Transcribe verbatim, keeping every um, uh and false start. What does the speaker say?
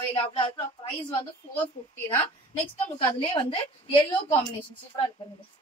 அவைலபிளா இருக்கு. பிரைஸ் வந்து ஃபோர் ஃபிஃப்டி தான். நெக்ஸ்ட் உங்களுக்கு அதுலயே வந்து எல்லோ காம்பினேஷன் சூப்பரா இருக்கு.